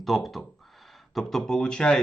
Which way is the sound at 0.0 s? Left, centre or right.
Centre.